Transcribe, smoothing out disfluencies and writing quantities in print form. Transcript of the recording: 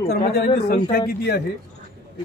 कर्मचाऱ्यांची संख्या किती आहे?